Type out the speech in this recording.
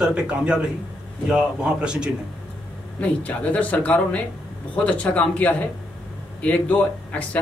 स्तर पे कामयाब रही या वहाँ प्रश्न चिन्ह है? नहीं, ज़्यादातर सरकारों ने बहुत अच्छा काम किया है। एक दो।